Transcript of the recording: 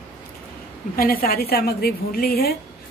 मैंने सारी सामग्री भून ली है।